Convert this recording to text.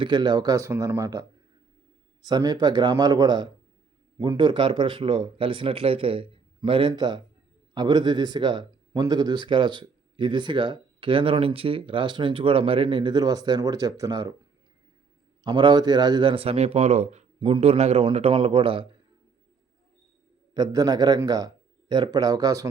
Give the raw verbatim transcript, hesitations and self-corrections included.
ముందుకెళ్ళే అవకాశం ఉందన్నమాట. సమీప గ్రామాలు కూడా గుంటూరు కార్పొరేషన్లో కలిసినట్లయితే మరింత అభివృద్ధి దిశగా ముందుకు దూసుకెళ్ళచ్చు. ఈ దిశగా కేంద్రం నుంచి, రాష్ట్రం నుంచి కూడా మరిన్ని నిధులు వస్తాయని కూడా చెప్తున్నారు. అమరావతి రాజధాని సమీపంలో గుంటూరు నగరం ఉండటం వల్ల కూడా పెద్ద నగరంగా ఏర్పడే అవకాశం.